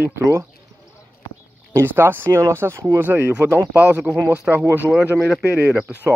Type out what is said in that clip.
Entrou. E está assim as nossas ruas aí. Eu vou dar um pausa que eu vou mostrar a rua Joana de Almeida Pereira, pessoal.